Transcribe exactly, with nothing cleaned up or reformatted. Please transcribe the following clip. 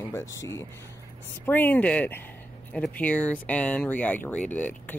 But she sprained it, it appears, and re-aggravated it.